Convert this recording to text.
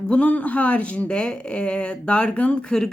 Bunun haricinde dargın, kırgın.